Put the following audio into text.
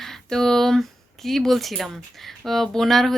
তো কি বলছিলাম, বোনার।